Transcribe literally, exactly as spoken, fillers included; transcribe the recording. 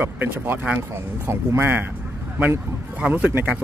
แบบเป็นเฉพาะทางของของพูม่ามันความรู้สึกในการ